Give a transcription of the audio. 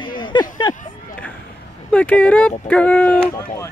Look it up, girl.